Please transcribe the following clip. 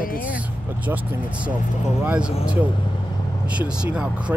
It's adjusting itself. The horizon tilt. You should have seen how crazy.